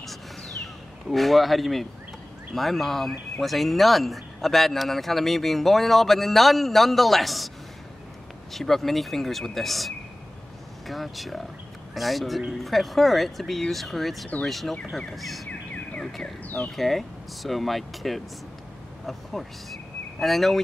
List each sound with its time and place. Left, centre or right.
1.1 s speech: centre
8.5 s speech: centre
15.7 s a sound: left
16.4 s speech: left
16.7 s speech: centre
20.2 s speech: centre